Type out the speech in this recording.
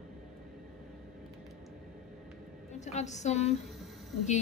I'm going to add some ghee.